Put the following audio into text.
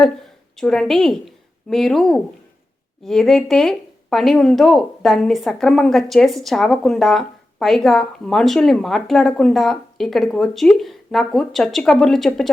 చూడండి, మీరు ఏదైతే పని ఉందో దాన్ని సక్రమంగా చేసి చావకుండా, పైగా మనుషుల్ని మాట్లాడకుండా ఇక్కడికి వచ్చి నాకు చచ్చు కబుర్లు చెప్పి.